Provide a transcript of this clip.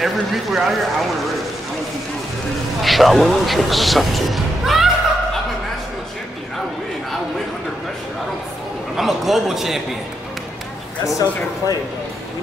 Every week we're out here, I want to race. I want to compete. Challenge accepted. I'm a national champion. I win. I win under pressure. I don't fold. I'm a global champion. That's self-proclaimed, though.